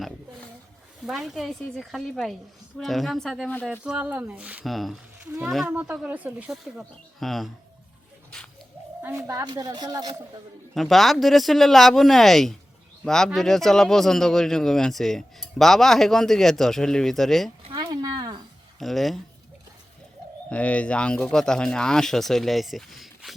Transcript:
বাড়িতে এসে যে খালি পাই পুরান গামছাতে মাথায় তোয়ালা নেই। হ্যাঁ। আমি আমার মতো করে চলি, সত্যি কথা। হ্যাঁ। আমি বাপ ধরে চলা পছন্দ করি না। বাপ ধরে চললে লাভও নাই, বাপ ধরে চলা পছন্দ করি না আছে। বাবা হেকন থেকে তো শরীরের ভিতরে। আহে না। তাহলে এই যে আঙ্গ কথা হয়নি, আসো চলে আইছে।